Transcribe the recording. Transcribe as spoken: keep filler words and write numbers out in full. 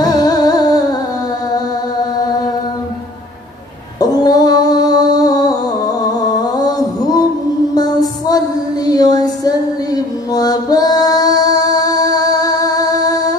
Allahumma salli wa sallim wa barik.